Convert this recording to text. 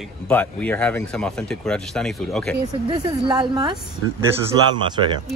But we are having some authentic Rajasthani food. Okay. Okay, so this is lal mas. This is lal mas right here.